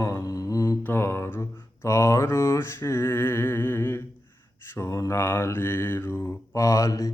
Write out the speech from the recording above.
অন্তর তরসে সোনালি রূপালি।